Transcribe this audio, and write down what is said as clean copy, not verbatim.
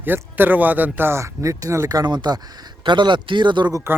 ಎತ್ತರವಾದಂಥ ನಿಟ್ಟಿನಲ್ಲಿ ಕಾಣುವಂಥ ಕಡಲ ತೀರದವರೆಗೂ.